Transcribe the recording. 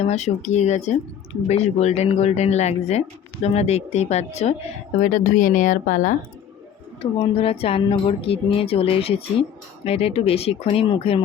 আমার শুকিয়ে গেছে, বেশ গোল্ডেন গোল্ডেন লাগছে, তোমরা দেখতেই পাচ্ছ। এবার এটা ধুয়ে নেওয়ার পালা। তো বন্ধুরা, 4 নম্বর কিট নিয়ে চলে এসেছি। এটা একটু বেশিক্ষণই মুখের।